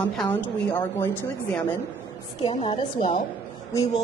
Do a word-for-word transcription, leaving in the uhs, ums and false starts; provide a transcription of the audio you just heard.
Compound we are going to examine. Scan that as well. We will.